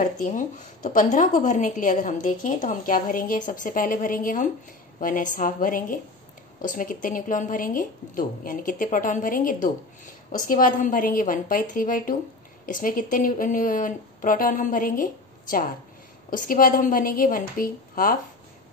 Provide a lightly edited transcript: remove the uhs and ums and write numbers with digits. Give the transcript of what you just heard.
भरती हूँ। तो 15 को भरने के लिए अगर हम देखें तो हम क्या भरेंगे, सबसे पहले भरेंगे हम 1s half भरेंगे, उसमें कितने न्यूक्लियॉन भरेंगे, 2, यानी कितने प्रोटॉन भरेंगे, 2। उसके बाद हम भरेंगे 1 pi 3/2, इसमें कितने प्रोटॉन हम भरेंगे, 4। उसके बाद हम भरेंगे 1p half,